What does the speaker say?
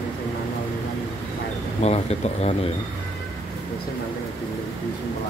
Malah ketok anu ya. Terus nanti disumpel.